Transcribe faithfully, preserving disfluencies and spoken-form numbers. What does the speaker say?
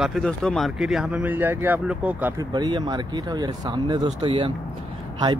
काफ़ी दोस्तों मार्केट यहाँ पे मिल जाएगी आप लोग को, काफ़ी बड़ी ये मार्केट है। और ये सामने दोस्तों ये हाई।